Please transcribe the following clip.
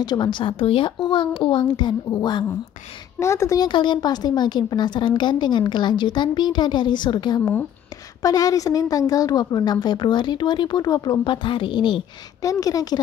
Cuma satu ya, uang, uang, dan uang. Nah, tentunya kalian pasti makin penasaran kan dengan kelanjutan Bidadari Surgamu pada hari Senin tanggal 26 Februari 2024 hari ini. Dan kira-kira